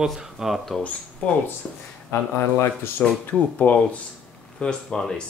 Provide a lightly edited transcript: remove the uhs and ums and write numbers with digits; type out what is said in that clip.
What are those bolts? And I like to show two bolts. First one is